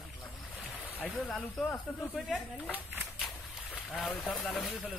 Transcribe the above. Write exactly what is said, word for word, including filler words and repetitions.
আইসো লালু তো আস্তে আস্তে উঠে নিয়ে। হ্যাঁ, ওই সব জালের মধ্যে চলে।